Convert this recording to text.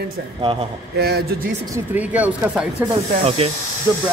हाँ। जो G63 का उसका साइड से डलता है। ओके। जो।